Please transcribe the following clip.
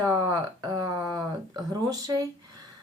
Грошей.